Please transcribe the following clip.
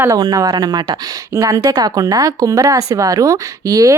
ఉన్నవారనమాట. ఇంకా అంతేకాకుండా కుంభరాశి వారు ఏ